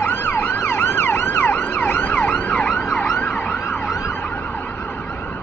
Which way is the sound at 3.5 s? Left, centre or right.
Left.